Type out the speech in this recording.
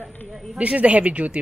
This is the heavy duty.